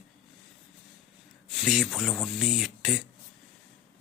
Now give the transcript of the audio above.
B போர்டில் 1 8.